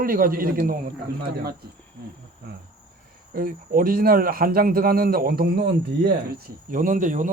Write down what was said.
올려가지고 이렇게 놓으면 딱 맞아. 딱 맞지. 응. 오리지널 한 장 들어갔는데 온통 놓은 뒤에 그렇지. 요놈 대 요놈.